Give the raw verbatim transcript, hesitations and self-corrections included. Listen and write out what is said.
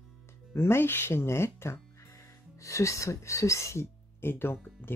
Maille chaînette. Ceci est donc des